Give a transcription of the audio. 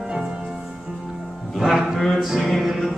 Blackbird singing in the